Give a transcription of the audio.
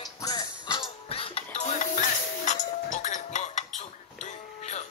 Crack, little bit, throw it back. Okay, 1, 2, 3, yeah.